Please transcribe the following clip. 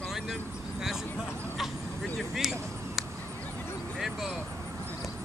Find them, pass it with your feet. Handball.